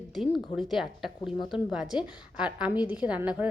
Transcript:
দিন ঘড়িতে 8টা 20 মতন বাজে, আর আমি এদিকে রান্নাঘরে।